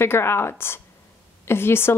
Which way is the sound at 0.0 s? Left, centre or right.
Left.